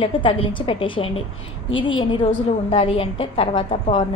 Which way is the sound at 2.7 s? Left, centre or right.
Left.